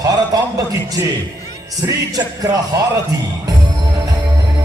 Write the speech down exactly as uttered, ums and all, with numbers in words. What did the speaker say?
భారతాంబకిచ్చే శ్రీచక్ర హారతి.